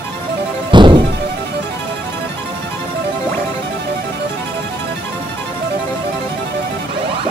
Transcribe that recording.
(no speech)